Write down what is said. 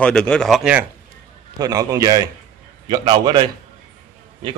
Thôi đừng có thọt nha. Thôi nội con về. Gật đầu quá đi. Với.